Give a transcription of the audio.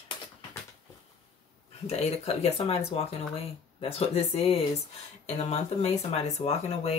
The Eight of Cups. Yeah, somebody's walking away. That's what this is. In the month of May, somebody's walking away.